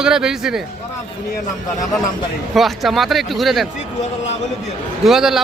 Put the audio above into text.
লোকেরা বেশি চিনে। ও আচ্ছা, মাত্র একটু ঘুরে দেন। 2000 লাভ হলে দিয়ে। 2000 লাভ।